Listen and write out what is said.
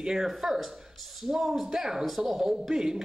The air first slows down so the whole beam